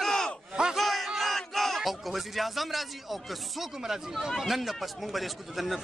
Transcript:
او که وزیر اعظم راځي او که څوک هم راځي، نن نه پس مونږ به دې سکول ته دننه.